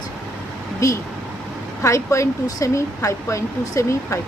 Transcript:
B 5.2 semi, 5.2 semi, 5.